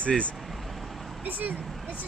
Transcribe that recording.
This is.